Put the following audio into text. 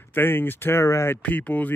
Things, Territe peoples.